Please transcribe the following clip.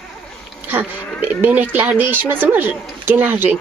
Ha, benekler değişmez ama genel renk.